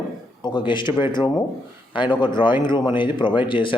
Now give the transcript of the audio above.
ఒక guest bedroom and ఒక drawing room అనేది ప్రొవైడ్ చేశారు.